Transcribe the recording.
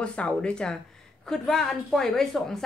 เซาเด้อจ้ะ คิดว่าอันปล่อยไว้สอง